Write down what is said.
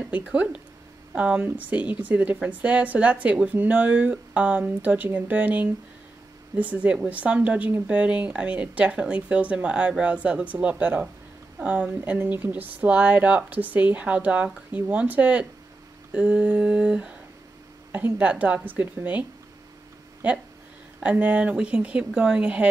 We could. See, you can see the difference there. So that's it with no dodging and burning. This is it with some dodging and burning. I mean, it definitely fills in my eyebrows. That looks a lot better. And then you can just slide up to see how dark you want it. I think that dark is good for me. Yep. And then we can keep going ahead.